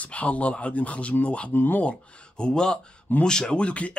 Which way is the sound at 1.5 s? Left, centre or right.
Left.